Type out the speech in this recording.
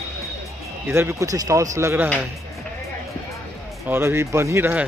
इधर भी कुछ स्टॉल्स लग रहा है और अभी बन ही रहा है।